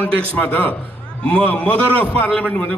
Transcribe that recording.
कन्टेक्समा त mother of parliament भनेको।